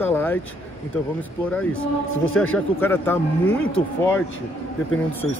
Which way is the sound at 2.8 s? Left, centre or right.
Centre.